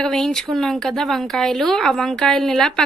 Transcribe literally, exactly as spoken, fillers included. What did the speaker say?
వేయించుకున్నాం కదా వంకాయలు, ఆ వంకాయలని ఇలా.